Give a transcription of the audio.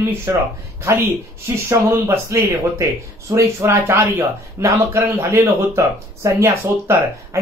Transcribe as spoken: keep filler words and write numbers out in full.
मिश्र खाली शिष्य म्हणून बसलेले होते. सुरेश्वराचार्य नामकरण झालेलं होतं संन्यासोत्तर. आणि.